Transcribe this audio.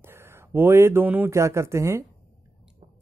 वो ये दोनों क्या करते हैं?